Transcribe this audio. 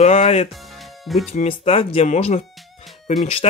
Быть в местах, где можно помечтать.